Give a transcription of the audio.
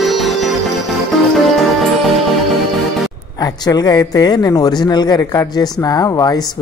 యాక్చువల్గా అయితే నేను ఒరిజినల్గా రికార్డ్ చేసిన వాయిస్.